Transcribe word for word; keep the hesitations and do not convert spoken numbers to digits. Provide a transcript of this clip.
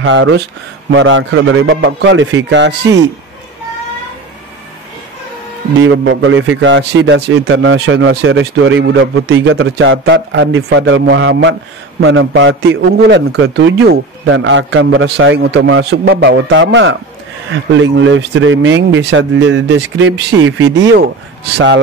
Harus merangkak dari babak kualifikasi. Di babak kualifikasi Darts International Series dua ribu dua puluh tiga tercatat Andi Fadel Muhammad menempati unggulan ketujuh dan akan bersaing untuk masuk babak utama. Link live streaming bisa dilihat di deskripsi video. Salam.